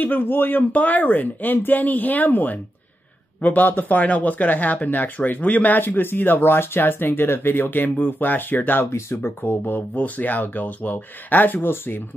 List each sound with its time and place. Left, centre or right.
0.0 s speech: left
5.8 s speech: left
9.1 s speech: left
10.0 s speech: left